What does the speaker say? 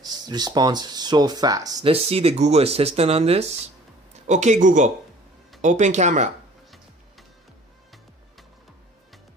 Responds so fast. Let's see the Google Assistant on this. Okay, Google, open camera.